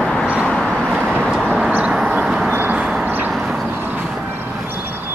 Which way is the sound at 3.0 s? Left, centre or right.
Right.